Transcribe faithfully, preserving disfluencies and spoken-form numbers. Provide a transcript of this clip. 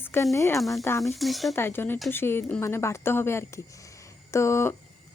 মাঝখানে আমাদের আমিষ মিশ্র, তাই জন্য একটু মানে বাড়তে হবে আর কি। তো।